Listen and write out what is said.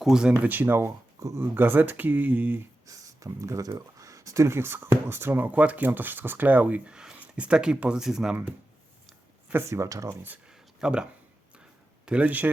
Kuzyn wycinał gazetki i tam gazety z tylnych stron okładki, on to wszystko sklejał i z takiej pozycji znam Festiwal Czarownic. Dobra, tyle dzisiaj.